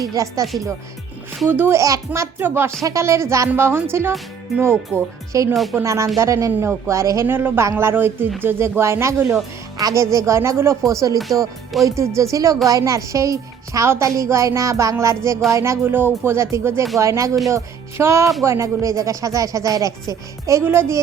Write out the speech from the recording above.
রাস্তা ছিল। শুধু একমাত্র বর্ষাকালের যানবাহন ছিল নৌকো। সেই নৌকো নানান ধরনের নৌকো। আর এখানে হলো বাংলার ঐতিহ্য যে গয়নাগুলো, আগে যে গয়নাগুলো প্রচলিত ঐতিহ্য ছিল গয়নার, সেই সাঁওতালি গয়না, বাংলার যে গয়নাগুলো, উপজাতিগো যে গয়নাগুলো, সব গয়নাগুলো এই জায়গায় সাজায় সাজায় রাখছে। এগুলো দিয়ে।